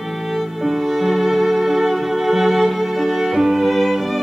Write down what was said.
(no speech)